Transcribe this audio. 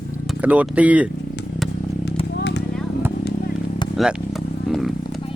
กระโดดตี และ